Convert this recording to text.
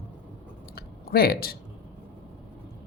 Great.